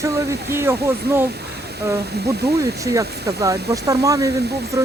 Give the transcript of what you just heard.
Чоловіки його знов будують, чи як сказати, бо штормами він був.